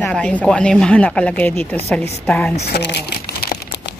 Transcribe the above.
Natin kung ano yung mga nakalagay dito sa listahan. So,